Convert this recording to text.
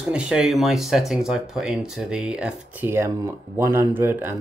I'm going to show you my settings I put into the FTM100 and